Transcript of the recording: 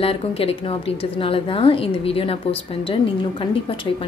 எல்லாருக்கும் கிடைக்கணும் அப்படின்றதுனால தான் இந்த வீடியோ நான் போஸ்ட் பண்ணுறேன். நீங்களும் கண்டிப்பாக ட்ரை பண்ணி.